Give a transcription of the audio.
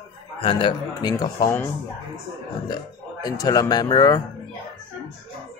And Lincoln and Intermember.